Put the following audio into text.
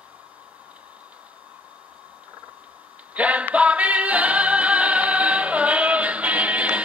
Can't buy me love.